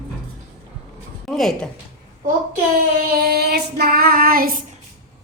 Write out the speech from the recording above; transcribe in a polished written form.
ಹೆಂಗೈತೆ? Okay, nice.